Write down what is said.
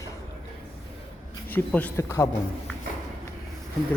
시포스트 카본. 핸들.